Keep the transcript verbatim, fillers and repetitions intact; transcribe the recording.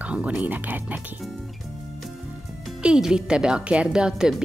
Hangon énekelt neki. Így vitte be a kertbe a többi.